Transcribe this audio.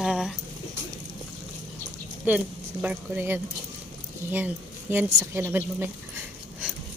Doon, sa barko na yan. Yan. Yan, sakyan namin mamaya.